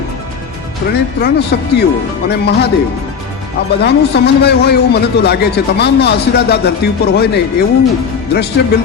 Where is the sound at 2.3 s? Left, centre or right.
Left.